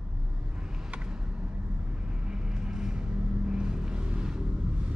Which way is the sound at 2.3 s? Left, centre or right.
Centre.